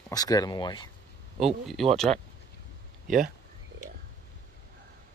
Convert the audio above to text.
I scared them away. Oh, you what, Jack? Yeah? Yeah.